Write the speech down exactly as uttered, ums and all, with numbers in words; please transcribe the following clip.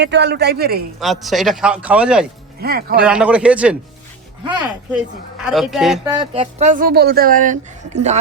Tomato আলু টাইপের। আচ্ছা, এটা খাওয়া যায়? হ্যাঁ, খাওয়া। রান্না করে খেয়েছেন? হ্যাঁ, খেয়েছি। আর এটা একটা ক্যাকটাসও বলতে পারেন, কিন্তু।